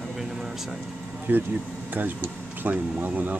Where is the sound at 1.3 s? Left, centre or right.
Right.